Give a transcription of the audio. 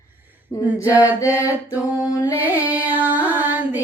جد توں لے آندی۔